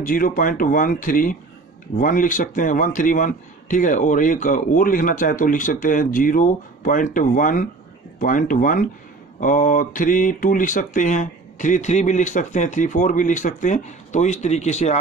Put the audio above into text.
0.131 लिख सकते हैं, 131, ठीक है। और एक और लिखना चाहे तो लिख सकते हैं 0.1.1 और 32 लिख सकते हैं, 33 भी लिख सकते हैं, 34 भी लिख सकते हैं। तो इस तरीके से।